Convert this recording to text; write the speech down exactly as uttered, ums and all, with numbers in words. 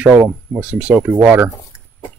Control them with some soapy water.